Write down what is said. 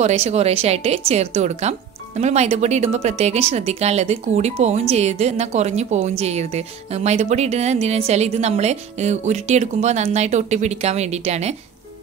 കുറേശ്ശെ കുറേശ്ശെയായിട്ട് ചേർത്ത് കൊടുക്കാം. നമ്മൾ മൈദപ്പൊടി ഇടുമ്പോൾ പ്രത്യേകം ശ്രദ്ധിക്കാനുള്ളത് കൂടി പോവും ചെയ്യരുത്, എന്നാൽ കുറഞ്ഞു പോവും ചെയ്യരുത്. മൈദപ്പൊടി ഇടുന്നത് എന്തിനാണെന്ന് വെച്ചാൽ ഇത് നമ്മൾ ഉരുട്ടിയെടുക്കുമ്പോൾ നന്നായിട്ട് ഒട്ടി പിടിക്കാൻ വേണ്ടിയിട്ടാണ്.